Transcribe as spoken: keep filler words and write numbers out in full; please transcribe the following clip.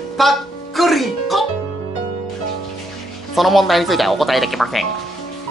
パックリコ。その問題についてはお答えできません。